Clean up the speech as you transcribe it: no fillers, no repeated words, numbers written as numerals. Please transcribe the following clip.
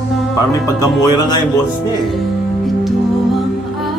Parang may pagka-Moira nga yung boses niya eh. Ito ang